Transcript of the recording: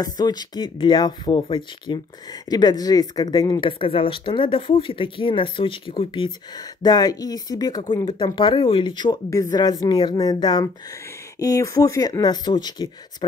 Носочки для Фофочки. Ребят, жесть, когда Нинка сказала, что надо Фофе такие носочки купить. Да, и себе какой-нибудь там парео или что безразмерное, да. И Фофе носочки.